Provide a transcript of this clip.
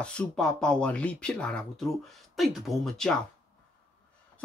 Super Power League ဖြစ်လာတာကိုသူတို့သိပ်သဘောမကျဘူး။